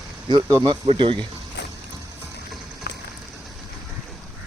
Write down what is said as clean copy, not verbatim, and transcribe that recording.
ഇതൊന്ന് വെട്ടി നോക്കി.